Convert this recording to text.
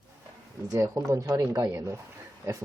이제 혼돈 혈인가 얘는? F.